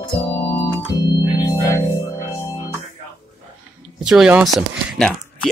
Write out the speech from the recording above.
It's really awesome. Now, if you